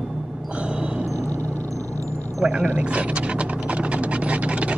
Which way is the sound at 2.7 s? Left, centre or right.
Right.